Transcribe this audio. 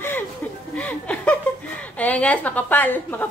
Ayan guys, makapal. Makapal.